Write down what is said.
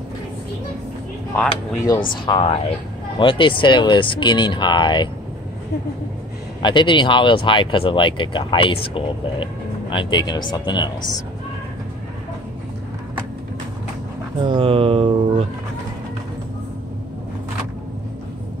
Hot Wheels High. What if they said it was Skinning High? I think they mean Hot Wheels High because of like a high school, but I'm thinking of something else. Oh.